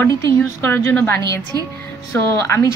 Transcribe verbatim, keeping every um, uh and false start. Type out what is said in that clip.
বডিতে ইউজ করার জন্য বানিয়েছি। সো আমি।